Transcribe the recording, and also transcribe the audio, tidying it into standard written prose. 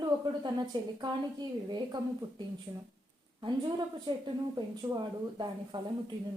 ఒకడు తన చెలికానికి వివేకము పుట్టించును. అంజూరపు చెట్టును పెంచువాడు దాని ఫలము తినును.